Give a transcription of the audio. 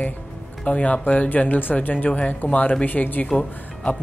यहाँ पर general surgeon जो हैं कुमार अभिषेक जी को अपनी।